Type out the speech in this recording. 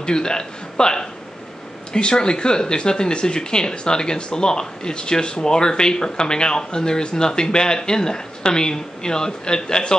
Do that. But you certainly could. There's nothing that says you can't. It's not against the law. It's just water vapor coming out, and there is nothing bad in that. I mean, you know, that's all.